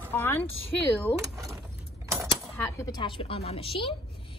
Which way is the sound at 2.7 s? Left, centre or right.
Centre.